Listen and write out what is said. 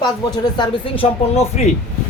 5 বছরের সার্ভিসিং সম্পূর্ণ ফ্রি।